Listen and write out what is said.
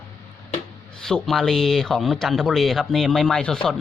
สุมาลีของจันทบุรีครับนี่ใหม่ๆสดๆ